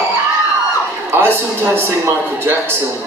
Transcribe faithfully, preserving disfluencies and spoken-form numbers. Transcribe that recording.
I sometimes sing Michael Jackson.